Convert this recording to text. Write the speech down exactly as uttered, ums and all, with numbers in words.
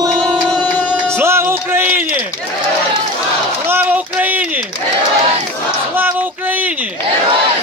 Слава Україні! Слава Україні! Слава Україні!